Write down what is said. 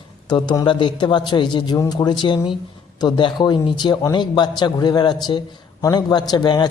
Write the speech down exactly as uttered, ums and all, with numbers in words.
তো তোমরা দেখতে পাচ্ছ, এই যে জুম করেছি আমি। তো দেখো, ওই নিচে অনেক বাচ্চা ঘুরে বেড়াচ্ছে, অনেক বাচ্চা ব্যাঙা।